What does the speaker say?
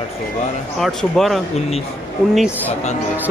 812 812 19 19 97।